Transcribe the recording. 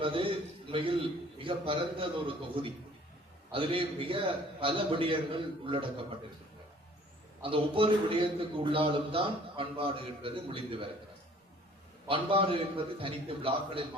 என்பது உண்மையில் மிக பரந்த ஒரு தொகுதி. அதிலே மிக பல விடயங்கள் உள்ளடக்கப்பட்டிருக்கின்றன. அந்த ஒவ்வொரு விடயத்துக்கு உள்ளாலும் தான் பண்பாடு என்பது முடிந்து வருகிறது. பண்பாடு என்பது தனித்து விழாக்களில்.